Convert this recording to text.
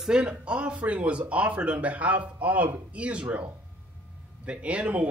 Sin offering was offered on behalf of Israel. The animal